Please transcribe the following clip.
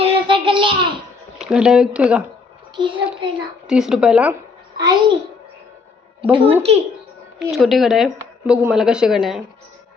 घड्याळ विकतोय का? 30 रुपयाला. 30 रुपयाला. आई. बघू. छोटी. छोटे घड्याळ बघू मला कसे घड्याळ.